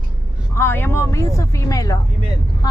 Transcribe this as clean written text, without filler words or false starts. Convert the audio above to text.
ಹಾಂ, MO means female. Female.